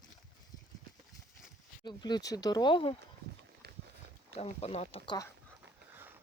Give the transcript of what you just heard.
Люблю цю дорогу. Там вона така.